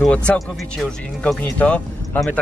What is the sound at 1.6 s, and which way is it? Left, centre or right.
Speech, centre.